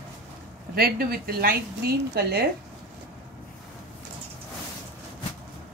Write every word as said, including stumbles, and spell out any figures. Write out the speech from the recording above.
Red with light green colour.